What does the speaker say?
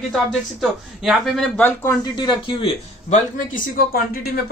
तो आप देख सकते हो यहाँ पे मैंने बल्क क्वांटिटी रखी हुई है। बल्क में किसी को क्वांटिटी में।